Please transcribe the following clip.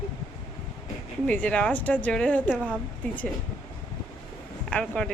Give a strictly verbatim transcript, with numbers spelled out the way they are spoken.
নিজের আওয়াজটা জোরে হতে ভাবতিছে আর করে।